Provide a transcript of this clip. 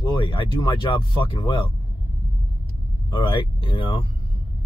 Employee. I do my job fucking well. All right, you know.